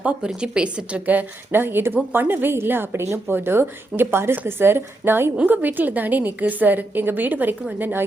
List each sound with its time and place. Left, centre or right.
0.0 s a woman's voice: centre